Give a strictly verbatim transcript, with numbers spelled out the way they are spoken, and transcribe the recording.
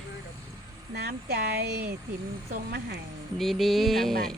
น้ำใจถิ่มทรงมาให้ ดี หลังบ้าน